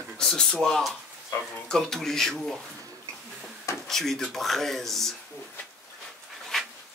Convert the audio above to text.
Ce soir, comme tous les jours, tu es de braise.